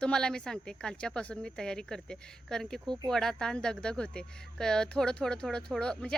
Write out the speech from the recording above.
तुम्हाला मी सांगते, कालच्यापासून मी तयारी करते, कारण की खूप वडाताण दगदग होते. थोडं थोडं थोडं थोडं म्हणजे.